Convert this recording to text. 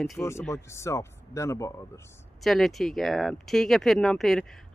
First about yourself, then about others. चलें ठीक है, ठीक है फिर ना फिर।